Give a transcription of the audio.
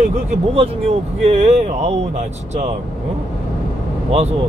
그렇게 뭐가 중요해 그게. 아우 나 진짜, 어? 와서.